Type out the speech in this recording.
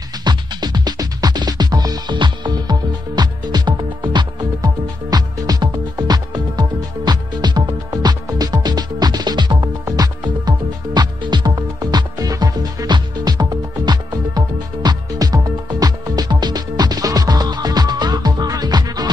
(no speech)